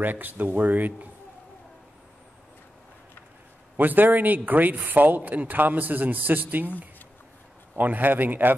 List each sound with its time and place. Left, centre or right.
0.0 s speech: right
3.7 s speech: right
7.7 s speech: right